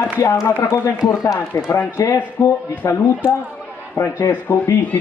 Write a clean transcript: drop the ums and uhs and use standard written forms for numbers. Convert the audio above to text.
Un'altra cosa importante, Francesco vi saluta, Francesco Biffi.